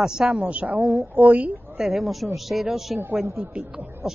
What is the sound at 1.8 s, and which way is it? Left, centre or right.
Speech, centre.